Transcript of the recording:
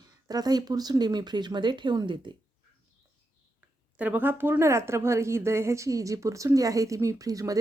तर आता ही पुरचुंडी मी फ्रीजमध्ये ठेवून देते. तर बघा, पूर्ण रात्रभर ही दह्याची जी पुरचुंडी आहे ती मी फ्रीजमध्ये.